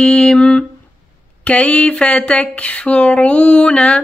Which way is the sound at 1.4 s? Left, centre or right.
Left.